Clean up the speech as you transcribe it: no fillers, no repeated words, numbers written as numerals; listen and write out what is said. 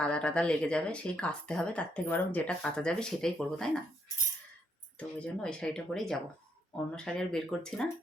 কাদা টাদা লেগে যাবে, সেই কাচতে হবে, তার থেকে বরং যেটা কাচা যাবে সেটাই করবো, তাই না? তো ওই জন্য ওই শাড়িটা পরেই যাবো, অন্য শাড়ি আর বের করছি না।